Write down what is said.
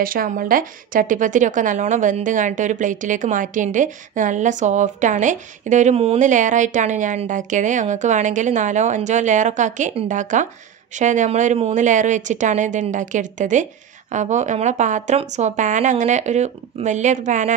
ശേഷം നമ്മളുടെ ചട്ടിപ്പത്തിരിയൊക്കെ നല്ലോണം വെന്ത് കണ്ടിട്ട് ഒരു പ്ലേറ്റിലേക്ക് മാറ്റിയിട്ടുണ്ട്. നല്ല സോഫ്റ്റാണ്. ഇതൊരു 3 ലെയറായിട്ടാണ് ഞാൻ ഉണ്ടാക്കിയത്. ഞങ്ങൾക്ക് വേണമെങ്കിൽ 4ഓ 5ഓ ലെയറൊക്കെ ആക്കി ഉണ്ടാക്കാം. പക്ഷേ നമ്മളൊരു 3 ലെയർ വെച്ചിട്ടാണ് ഇത് ഉണ്ടാക്കിയെടുത്തത്. അപ്പോൾ നമ്മളെ പാത്രം പാൻ അങ്ങനെ ഒരു വലിയ പാൻ.